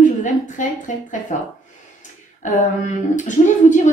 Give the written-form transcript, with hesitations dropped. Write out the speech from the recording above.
Je vous aime très très très fort. Je voulais vous dire